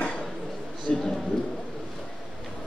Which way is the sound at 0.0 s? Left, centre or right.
Left.